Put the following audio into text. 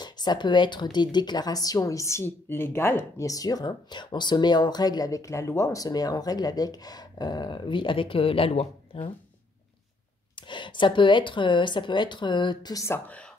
Ça peut être des déclarations ici légales, bien sûr. Hein. On se met en règle avec la loi, on se met en règle avec la loi. Hein. Ça peut être tout ça.